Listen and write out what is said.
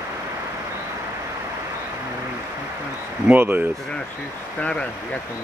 No i pan Młodo jest. Strasznie stara, jak to.